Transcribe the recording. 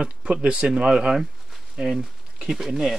Put this in the motorhome and keep it in there.